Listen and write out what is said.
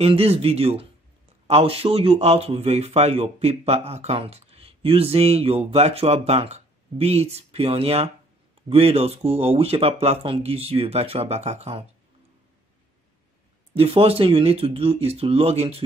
In this video, I'll show you how to verify your PayPal account using your virtual bank, be it Payoneer, Grade.school, or whichever platform gives you a virtual bank account. The first thing you need to do is to log into